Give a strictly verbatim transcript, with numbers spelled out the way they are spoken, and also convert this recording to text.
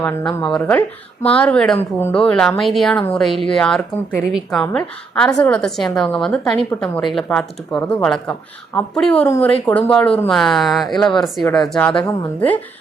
வண்ணம் அவர்கள் மாறுவேடம் பூண்டோ இல்லை அமைதியான முறையிலையோ யாருக்கும் தெரிவிக்காமல் அரச குலத்தை சேர்ந்தவங்க வந்து தனிப்பட்ட முறையில் பார்த்துட்டு போகிறது வழக்கம். அப்படி ஒரு முறை கொடும்பாளூர் ம இளவரசியோட ஜாதகம் வந்து.